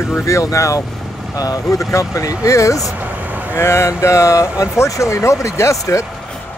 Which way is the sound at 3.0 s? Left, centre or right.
Right.